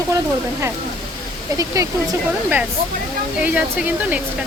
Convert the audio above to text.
করে ধরবেন, হ্যাঁ, এদিকটা একটু উঁচু করুন, ব্যাস। এই যাচ্ছে কিন্তু নেক্সট।